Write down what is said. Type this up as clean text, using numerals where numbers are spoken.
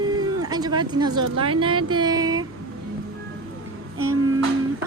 Acaba dinozorlar nerede?